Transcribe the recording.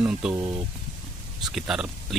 Untuk sekitar